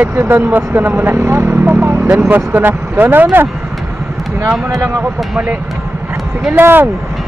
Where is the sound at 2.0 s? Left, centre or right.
Centre.